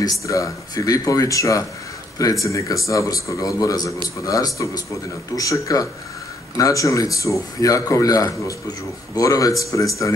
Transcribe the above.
Ministra Filipovića, predsjednika Saborskog odbora za gospodarstvo, gospodina Tušeka, načelnicu Jakovlja, gospođu Borovec, predstavnika.